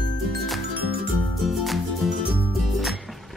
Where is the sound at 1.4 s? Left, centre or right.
Centre.